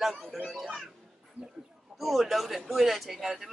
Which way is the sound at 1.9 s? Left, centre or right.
Centre.